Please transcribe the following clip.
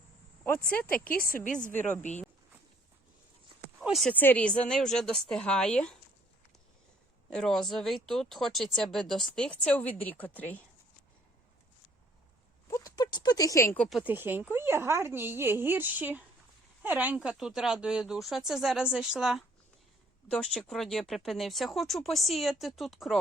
Оце такий собі звіробій. Ось оце різаний вже достигає. Розовий тут, хочеться би достиг. Це у відрі котрий. Потихеньку, потихеньку. Є гарні, є гірші. Геранька тут радує душу. А це зараз зайшла. Дощик вроді припинився. Хочу посіяти тут кроп.